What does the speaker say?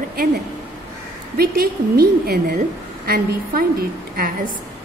NL. We take mean NL and we find it as